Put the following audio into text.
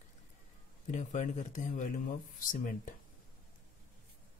फिर हम फाइंड करते हैं volume of cement.